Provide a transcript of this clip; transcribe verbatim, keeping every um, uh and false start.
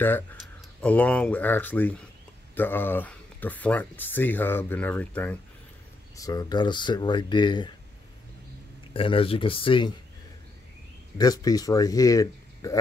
That along with actually the uh, the front C-hub and everything. So that'll sit right there. And as you can see, this piece right here, the